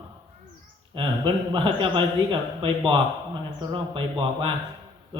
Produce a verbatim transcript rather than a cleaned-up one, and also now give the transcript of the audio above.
เออเพิ่นว่าเจ้าพาราณสีก็ไปบอกมาทดลองไปบอกว่า